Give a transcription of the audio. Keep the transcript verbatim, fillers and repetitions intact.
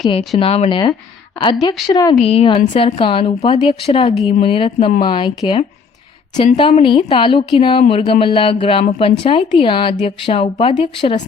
ಚುನಾವಣೆ. ಅಧ್ಯಕ್ಷರಾಗಿ ಅನ್ಸರ್ ಖಾನ್, ಉಪಾಧ್ಯಕ್ಷರಾಗಿ ಮುನಿರತ್ನಮ್ಮ ಆಯ್ಕೆ. ಚಿಂತಾಮಣಿ ತಾಲೂಕಿನ ಮುರುಗಮಲ್ಲ ಗ್ರಾಮ ಪಂಚಾಯಿತಿಯ ಅಧ್ಯಕ್ಷ, ಉಪಾಧ್ಯಕ್ಷರ.